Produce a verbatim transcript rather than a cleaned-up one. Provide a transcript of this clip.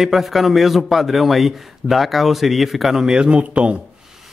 Para ficar no mesmo padrão aí da carroceria, ficar no mesmo tom.